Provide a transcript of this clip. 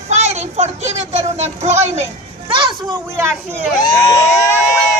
Fighting for giving their unemployment. That's why we are here.